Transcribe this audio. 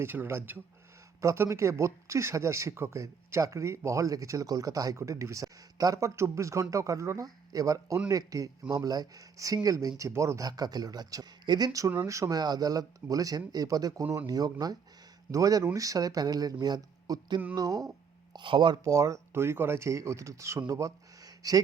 দিয়েছিল রাজ্য। প্রাথমিকে 32,000 শিক্ষকের চাকরি বহাল রেখেছিল কলকাতা হাইকোর্টের ডিভিশন। তারপর 24 ঘন্টাও কাটল না, এবার অন্য একটি মামলায় সিঙ্গেল বেঞ্চে বড় ধাক্কা খেল রাজ্য। এদিন শুনানির সময় আদালত বলেছেন, এই পদে কোনো নিয়োগ নয়। 2019 সালে প্যানেলের মেয়াদ উত্তীর্ণ হওয়ার পর তৈরি করা হয়েছে এই অতিরিক্ত শূন্যপদ। সেই